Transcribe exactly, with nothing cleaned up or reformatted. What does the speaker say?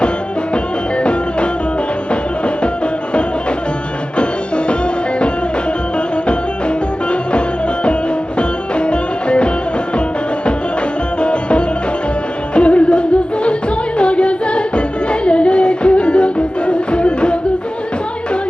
Kürdün kızı çayda gezer, el ele Kürdün kızı, Kürdün kızı çayda.